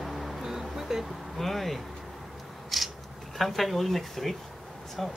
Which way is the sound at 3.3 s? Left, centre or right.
Centre.